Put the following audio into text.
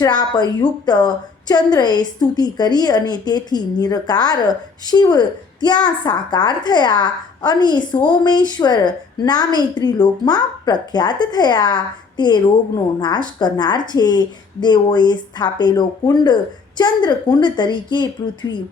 શ્રાપયુક્ત ચંદ્રએ સ્તુતિ કરી અને તેથી નિરાકાર શિવ ત્યાં સાકાર થયા અને સોમેશ્વર નામે ત્રિલોકમાં પ્રખ્યાત થયા. તે રોગનો નાશ કરનાર છે. દેવોએ સ્થાપેલો કુંડ ચંદ્રકુંડ તરીકે પૃથ્વી.